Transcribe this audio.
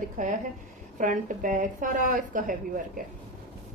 दिखाया है, front back सारा इसका हैवी वर्क है।